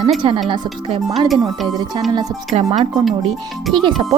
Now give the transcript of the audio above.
ನನ್ನ ಚಾನಲ್ನ ಸಬ್ಸ್ಕ್ರೈಬ್ ಮಾಡದೆ ನೋಡ್ತಾ ಇದ್ದರೆ ಚಾನಲ್ನ ಸಬ್ಸ್ಕ್ರೈಬ್ ಮಾಡ್ಕೊಂಡು ನೋಡಿ, ಹೀಗೆ ಸಪೋರ್ಟ್.